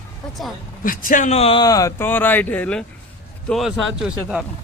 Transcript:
50. 50નો, હા, તો રાઈટ, એટલે તો સાચું છે તારું.